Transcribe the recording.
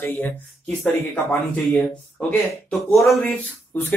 चाहिए, किस तरीके का पानी चाहिए। ओके, तो कोरल रीफ्स उसके।